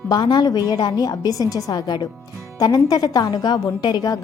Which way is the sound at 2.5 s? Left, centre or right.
Left.